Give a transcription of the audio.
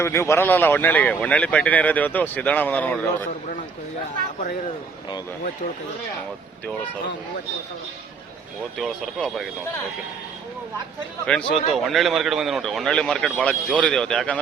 ನೀವು ಬರಲ್ಲ ಹೊನ್ನಳ್ಳಿಗೆ, ಹೊನ್ನಳ್ಳಿ ಪೇಟೆನೇ ಇರೋದು ಇವತ್ತು. ಸಿದ್ದಣ್ಣ ಬಂದಾರ ನೋಡ್ರಿ ಅವ್ರು. ವ್ಯಾಪಾರ ಆಗಿರೋದು. ಹೌದಾ? 37. 37,000 ರೂಪಾಯಿ. 37,000 ರೂಪಾಯಿ ವ್ಯಾಪಾರ ಆಗೈತೆ ನೋಡ್ರಿ. ಓಕೆ ಫ್ರೆಂಡ್ಸ್, ಇವತ್ತು ಹೊನ್ನಳ್ಳಿ ಮಾರ್ಕೆಟ್ ಬಂದೆ ನೋಡ್ರಿ. ಹೊನ್ನಳ್ಳಿ ಮಾರ್ಕೆಟ್ ಭಾಳ ಜೋರಿದೆ ಇವತ್ತು, ಯಾಕಂದ್ರೆ.